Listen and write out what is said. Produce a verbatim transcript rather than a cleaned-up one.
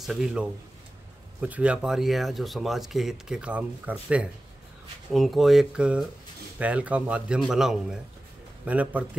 सभी लोग, कुछ व्यापारी हैं जो समाज के हित के काम करते हैं, उनको एक पहल का माध्यम बना हूँ मैं। मैंने प्रति।